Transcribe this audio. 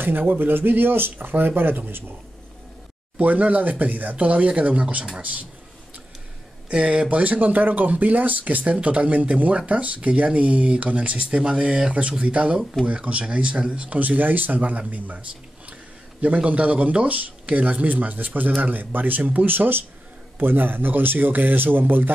Página web y los vídeos, repara tú mismo. Pues no es la despedida, todavía queda una cosa más. Podéis encontrar con pilas que estén totalmente muertas, que ya ni con el sistema de resucitado pues consigáis salvar las mismas. Yo me he encontrado con dos, que las mismas, después de darle varios impulsos, pues nada, no consigo que suban voltaje.